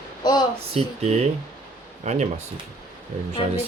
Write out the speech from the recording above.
O! City. A nie ma City. Ja już myślałem, że